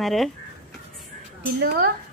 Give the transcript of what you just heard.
Tillu.